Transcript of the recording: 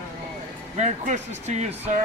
Merry Christmas to you, sir.